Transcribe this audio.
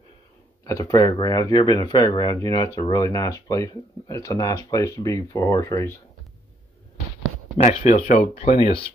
At the fairgrounds. If you've ever been to the fairgrounds, you know it's a really nice place. It's a nice place to be for horse racing. Maxfield showed plenty of